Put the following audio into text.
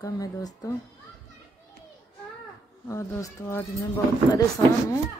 कम है दोस्तों। और दोस्तों आज मैं बहुत परेशान हूँ।